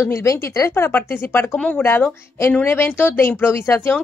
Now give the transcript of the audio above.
2023 para participar como jurado en un evento de improvisación.